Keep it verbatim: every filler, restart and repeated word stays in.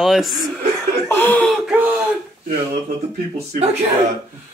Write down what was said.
Ellis. Oh, God. Yeah, let, let the people see what okay. you got.